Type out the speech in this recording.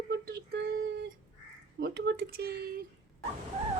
போட்டிருக்கு, முட்டு போட்டுச்சு.